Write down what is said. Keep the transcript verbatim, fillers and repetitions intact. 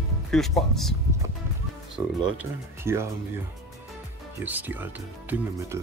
Viel Spaß! So Leute, hier haben wir jetzt die alte Düngemittel.